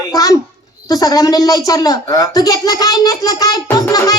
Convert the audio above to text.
थांब, तू सगळ्या मुलींना विचारलं. हा? तू घेतलं काय, नेसलं काय, टोचलं काय?